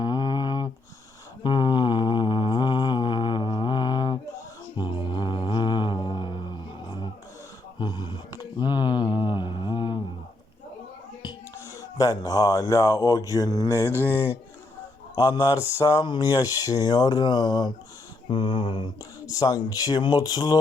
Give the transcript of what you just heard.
Ben hala o günleri anarsam yaşıyorum. Sanki mutlu.